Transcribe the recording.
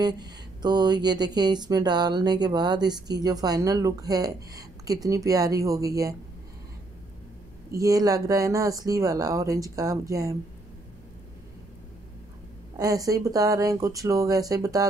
तो ये देखें, इसमें डालने के बाद इसकी जो फाइनल लुक है कितनी प्यारी हो गई है। ये लग रहा है ना असली वाला ऑरेंज का जैम। ऐसे ही बता रहे हैं कुछ लोग, ऐसे ही बता।